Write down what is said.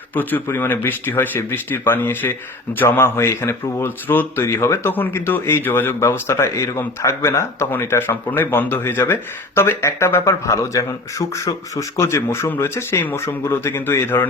প্রচুর পরিমাণে বৃষ্টি হয়, সেই বৃষ্টির পানি এসে জমা হয়ে এখানে প্রবল স্রোত তৈরি হবে, তখন কিন্তু এই যোগাযোগ ব্যবস্থাটা এরকম থাকবে না, তখন এটা সম্পূর্ণই বন্ধ হয়ে যাবে। তবে একটা ব্যাপার ভালো, যখন শুষ্ক যে মৌসুম রয়েছে সেই মৌসুমগুলোতে কিন্তু এই ধরনের।